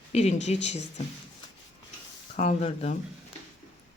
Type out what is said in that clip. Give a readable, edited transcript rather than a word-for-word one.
Birinciyi çizdim. Kaldırdım.